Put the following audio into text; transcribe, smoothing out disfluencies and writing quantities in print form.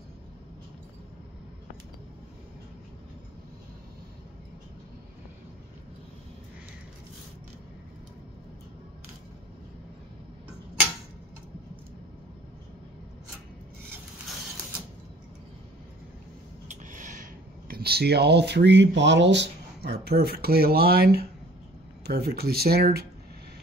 You can see all three bottles are perfectly aligned, perfectly centered.